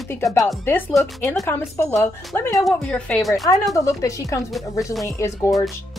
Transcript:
Think about this look in the comments below. Let me know what was your favorite. I know the look that she comes with originally is gorge.